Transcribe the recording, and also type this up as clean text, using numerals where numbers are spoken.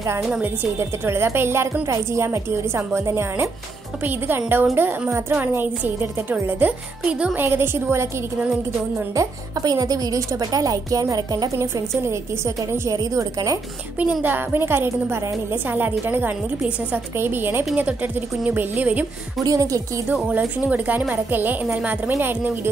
ആണ് നമ്മളിത് ചെയ്തെടുത്തിട്ടുള്ളത്. അപ്പോൾ എല്ലാവർക്കും ട്രൈ ചെയ്യാൻ പറ്റിയ ഒരു സംഭവം തന്നെയാണ്. അപ്പോൾ ഇത് കണ്ടുകൊണ്ട് മാത്രമാണ് ഞാൻ ഇത് ചെയ്തെടുത്തിട്ടുള്ളത്. അപ്പോൾ ഇതും ഏകദേശം ഇതുപോലൊക്കെ ഇരിക്കുന്നതെന്ന് എനിക്ക് തോന്നുന്നുണ്ട്. അപ്പോൾ ഇന്നത്തെ വീഡിയോ ഇഷ്ടപ്പെട്ടാൽ ലൈക്ക് ചെയ്യാൻ മറക്കണ്ട. പിന്നെ ഫ്രണ്ട്സും റിലേറ്റീവ്സും ഒക്കെ ആയിട്ടും ഷെയർ ചെയ്ത് കൊടുക്കണേ. പിന്നെ കാര്യമായിട്ടൊന്നും പറയാനില്ല. ചാനൽ ആദ്യമായിട്ടാണ് കാണുന്നതെങ്കിൽ പ്ലീസ് സബ്സ്ക്രൈബ് ചെയ്യണേ. പിന്നെ തൊട്ടടുത്തൊരു കുഞ്ഞു ബെല്ല് വരും, കൂടി ഒന്ന് ക്ലിക്ക് ചെയ്ത് ഓൾ ഓപ്ഷനും കൊടുക്കാനും മറക്കല്ലേ. എന്നാൽ മാത്രമേ ഞാൻ ഇടുന്ന വീഡിയോ.